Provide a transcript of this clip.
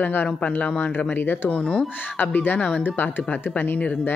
அலங்காரம் பண்ணலாமான்ற மாதிரி தான் தோணும். அப்படி தான் நான் வந்து பார்த்து பார்த்து பண்ணின்னு இருந்தேன்.